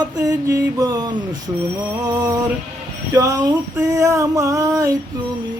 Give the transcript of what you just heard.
জীবন সুমর চলতে আমায় তুমি।